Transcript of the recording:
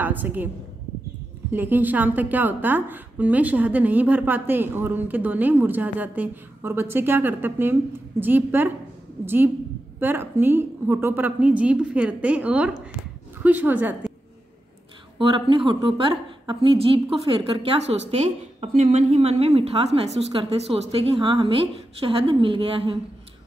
डाल सके। लेकिन शाम तक क्या होता, उनमें शहद नहीं भर पाते और उनके दोने मुरझा जाते। और बच्चे क्या करते, अपने जीभ पर अपनी होठों पर अपनी जीभ फेरते और खुश हो जाते। और अपने होठों पर अपनी जीभ को फेर कर क्या सोचते, अपने मन ही मन में मिठास महसूस करते, सोचते कि हाँ हमें शहद मिल गया है।